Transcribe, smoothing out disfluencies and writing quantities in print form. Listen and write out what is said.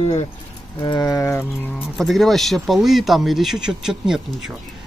подогревающиеся полы там или еще что-то нет ничего.